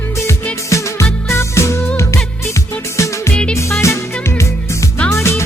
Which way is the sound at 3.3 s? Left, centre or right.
Centre.